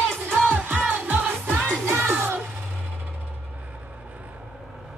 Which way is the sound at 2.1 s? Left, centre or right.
Right.